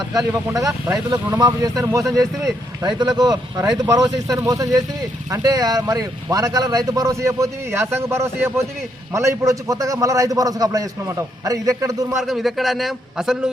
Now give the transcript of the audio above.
పథకాలు ఇవ్వకుండా రైతులకు రుణమాఫీ చేస్తాను మోసం చేస్తేవి, రైతులకు రైతు భరోసా ఇస్తాను మోసం చేస్తేవి. అంటే మరి వానకాలం రైతు భరోసా ఇవ్వపోతేవి, యాసంగ భరోసా ఇవ్వపోతేవి, మళ్ళీ ఇప్పుడు వచ్చి కొత్తగా మళ్ళీ రైతు భరోసాకు అప్లై చేసుకున్నామంటావు. అరే ఇది ఎక్కడ దుర్మార్గం, ఇది ఎక్కడ అన్యాయం? అసలు నువ్వు.